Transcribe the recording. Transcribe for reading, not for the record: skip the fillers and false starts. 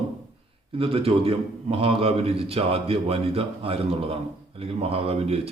ഇന്നത്തെ ചോദ്യം മഹാകാവ്യം രചിച്ച ആദ്യ വനിത ആരെന്നുള്ളതാണ്, അല്ലെങ്കിൽ മഹാകാവ്യം രചിച്ച.